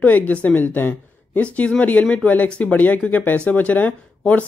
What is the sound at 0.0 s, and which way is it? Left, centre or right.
Speech, left.